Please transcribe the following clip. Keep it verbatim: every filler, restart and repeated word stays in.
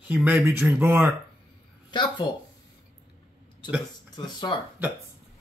He made me drink more. Capful. To the, to the star. That's.